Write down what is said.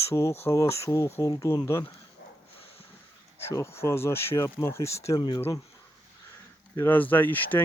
Soğuk, hava soğuk olduğundan çok fazla şey yapmak istemiyorum. Biraz da işten.